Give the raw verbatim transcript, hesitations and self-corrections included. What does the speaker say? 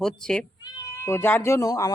হচ্ছে। তো যার জন্য।